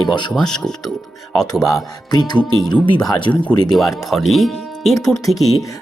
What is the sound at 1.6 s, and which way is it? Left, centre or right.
Speech, left.